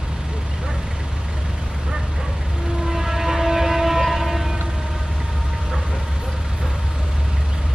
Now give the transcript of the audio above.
(no speech)